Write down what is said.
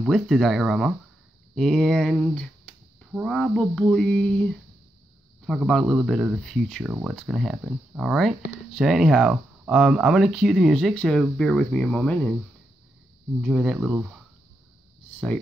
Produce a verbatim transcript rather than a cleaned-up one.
With the diorama, and probably talk about a little bit of the future, what's gonna happen. All right, so anyhow, um, I'm gonna cue the music, so bear with me a moment and enjoy that little sight.